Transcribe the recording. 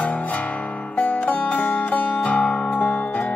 (no speech)